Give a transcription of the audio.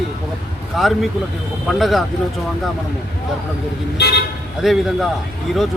ఒక కార్మికులకి ఒక పండగ దినోత్సవంగా మనము జరపడం జరిగింది. అదేవిధంగా ఈరోజు.